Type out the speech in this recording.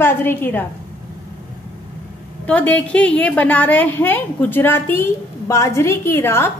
बाजरे की राब। तो देखिए ये बना रहे हैं गुजराती बाजरे की राब।